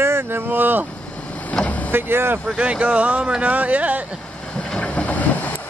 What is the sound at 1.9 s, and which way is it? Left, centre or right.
Speech, right.